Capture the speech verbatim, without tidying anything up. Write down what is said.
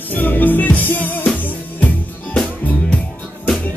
Superstitious.